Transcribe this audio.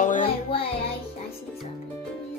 Wait, I see something.